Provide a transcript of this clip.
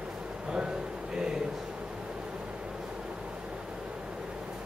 Okay, thanks.